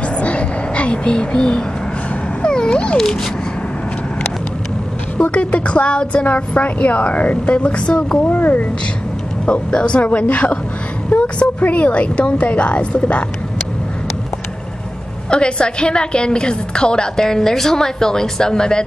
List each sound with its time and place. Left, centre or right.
0.2 s a sound: left
2.4 s dog: left
5.1 s a woman's voice: left
8.2 s a woman's voice: left
9.5 s a woman's voice: left
11.1 s vehicle: left
11.6 s a woman's voice: left
15.2 s a woman's voice: left